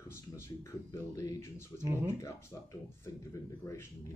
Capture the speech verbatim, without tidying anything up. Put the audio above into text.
Customers who could build agents with Mm-hmm. Logic Apps that don't think of integration. You